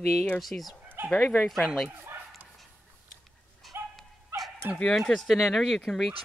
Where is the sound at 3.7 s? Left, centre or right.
Right.